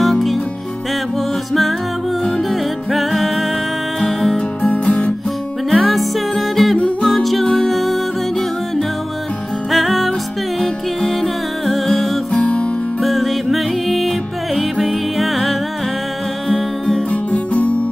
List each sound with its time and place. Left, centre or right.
0.0 s music: centre
2.9 s music: centre
4.6 s music: left
5.7 s music: centre
12.4 s music: left
13.0 s music: centre
17.1 s music: left